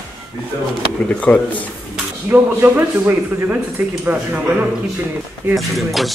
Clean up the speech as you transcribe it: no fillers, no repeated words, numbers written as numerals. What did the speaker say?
With the cut. You're going to wait because you're going to take it back now. We're not keeping it. Yeah.